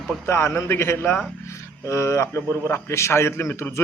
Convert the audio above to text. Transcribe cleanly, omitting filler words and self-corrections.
फक्त आनंद घ्यायला आपल्याबरोबर आपल्या शाळेतले मित्र.